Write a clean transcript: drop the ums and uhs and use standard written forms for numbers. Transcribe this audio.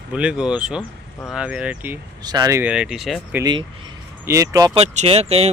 ભૂલી ગયો છું, પણ આ વેરાયટી સારી વેરાયટી છે. પેલી એ ટોપ જ છે કંઈ.